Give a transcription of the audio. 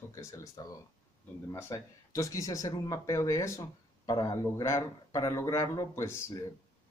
Que es el estado donde más hay. Entonces quise hacer un mapeo de eso. Para lograrlo, pues.